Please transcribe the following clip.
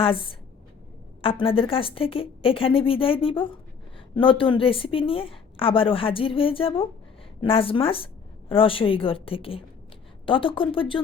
আজ আপনাদের কাছ থেকে এখানে বিদায় নিব। নতুন রেসিপি নিয়ে আবারও হাজির হয়ে যাব নাজমাস রসইঘর থেকে। ততক্ষণ পর্যন্ত।